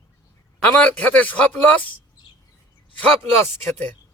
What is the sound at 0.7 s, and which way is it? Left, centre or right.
Speech, left.